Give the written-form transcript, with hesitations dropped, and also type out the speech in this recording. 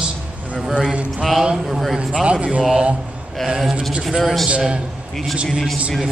And we're very proud of you all. And as Mr. Ferris said, each of you needs to be the